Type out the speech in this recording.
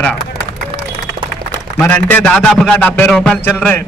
మరి అంటే దాదాపుగా 70 రూపాయలు చిల్లరే.